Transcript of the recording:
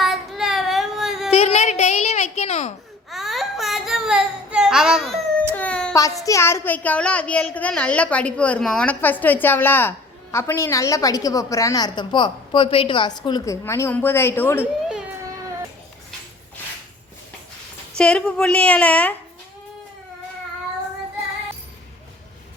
திருநீர் டெய்லியும் வைக்கணும். அவ ஃபஸ்ட்டு யாருக்கு வைக்காவளோ அவியலுக்கு தான் நல்லா படிப்பு வருமா. உனக்கு ஃபஸ்ட்டு வச்சாவளா? அப்போ நீ நல்லா படிக்க போறான்னு அர்த்தம். போ போய் போயிட்டு வா ஸ்கூலுக்கு. மணி 9 ஆயிட்டு, ஓடு. செருப்பு புள்ளியால.